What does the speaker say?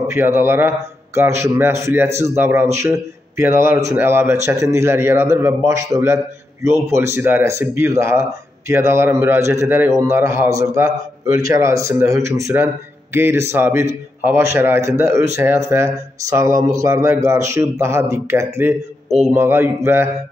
Piyadalara qarşı məsuliyyətsiz davranışı piyadalar üçün əlavə çətinliklər yaradır və Baş Dövlət Yol Polisi İdarəsi bir daha piyadalara müraciət edərək onları hazırda ölkə ərazisində hökm sürən qeyri-sabit hava şəraitində öz həyat və sağlamlıqlarına qarşı daha diqqətli olmağa və